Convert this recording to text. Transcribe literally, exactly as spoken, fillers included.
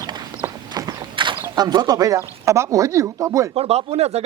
આમ જોતો ભૈયા, આ બાપુ હજી હું તો બોલ. પણ બાપુને.